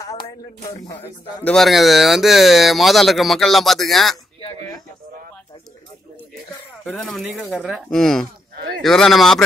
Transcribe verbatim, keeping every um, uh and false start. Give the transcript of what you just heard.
இந்த பாருங்க, இது வந்து மாதால இருக்கிற மக்கள்லாம் பாத்துங்க. ம், இவர் தான் நம்ம.